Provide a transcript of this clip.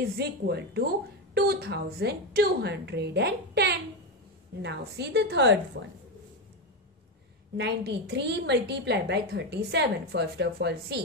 Is equal to 2210. Now see the third one. 93 multiplied by 37. First of all, see,